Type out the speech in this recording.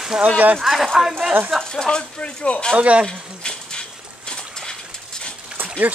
Okay. I messed up. That was pretty cool. Okay. Your